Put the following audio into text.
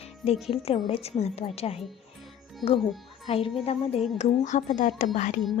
देखील तेवढेच महत्त्वाचे आहे. गहू. आयुर्वेदामध्ये गहू हा पदार्थ भारी.